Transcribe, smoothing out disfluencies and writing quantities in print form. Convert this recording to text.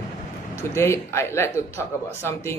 Today, I'd like to talk about something